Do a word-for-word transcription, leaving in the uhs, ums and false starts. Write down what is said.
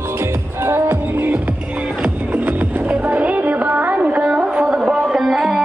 If I leave you behind, you can look for the broken.